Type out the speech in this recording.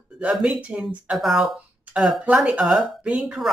meetings about planet Earth being corrupt.